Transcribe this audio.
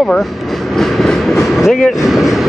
Over. Dig it.